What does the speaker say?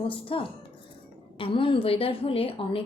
অবস্থা। এমন ওয়েদার হলে অনেক।